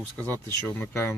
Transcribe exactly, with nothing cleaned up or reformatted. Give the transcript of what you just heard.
Сказати, що вмикаємо.